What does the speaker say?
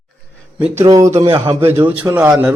મિત્રો, તમે સાંભે જોવ છો ને આ.